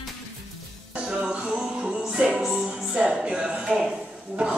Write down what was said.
6, 7, and 1.